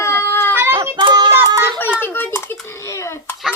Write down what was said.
사랑해.